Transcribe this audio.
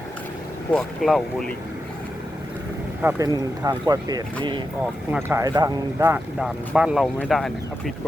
พวกเหล้าบุหรี่ ถ้าเป็นทางปอยเปตนี่ออกมาขายดังด้านด่านบ้านเราไม่ได้นะครับผิดกฎ